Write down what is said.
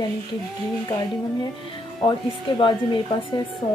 यानी कि green cardamom है। और इसके बाद जी मेरे पास है।